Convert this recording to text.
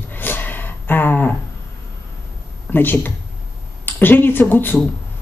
Значит, женится Гуцул.